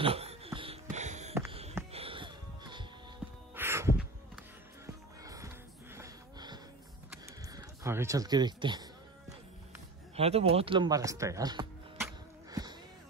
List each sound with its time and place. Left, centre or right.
0.0 s a sound: centre
1.3 s music: centre
3.5 s heart sounds: centre
4.8 s music: centre
5.9 s a sound: centre
7.4 s speech: centre
10.1 s music: centre